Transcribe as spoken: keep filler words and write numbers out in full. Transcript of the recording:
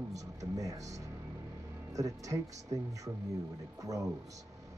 With the mist. That it takes things from you and it grows.